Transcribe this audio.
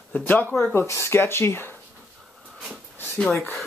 The ductwork looks sketchy. See, like,